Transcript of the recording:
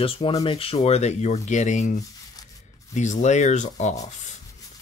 Just want to make sure that you're getting these layers off.